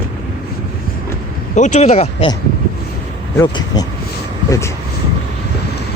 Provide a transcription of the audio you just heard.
이쪽에다가, 예. 이렇게, 예. 이렇게.